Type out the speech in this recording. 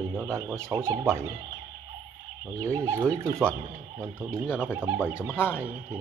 Nó đang có 6.7, nó dưới tiêu chuẩn, còn đúng ra nó phải tầm 7.2 thì.